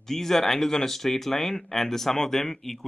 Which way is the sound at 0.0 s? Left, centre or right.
Centre.